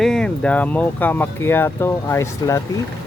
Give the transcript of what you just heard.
The Mocha Macchiato Iced Latte.